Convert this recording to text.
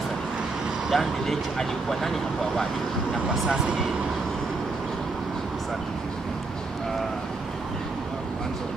Dan Lilechi alikuwa nani hapo awali na kwa sasa yeye ni nani? Asante. Mwanzo.